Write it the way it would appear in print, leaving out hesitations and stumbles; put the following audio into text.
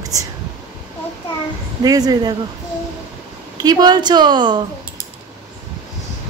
দেখেছো? দেখো কি বলছো।